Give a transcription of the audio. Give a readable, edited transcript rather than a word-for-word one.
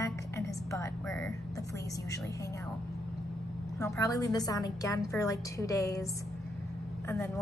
And his butt where the fleas usually hang out. And I'll probably leave this on again for like 2 days, and then we'll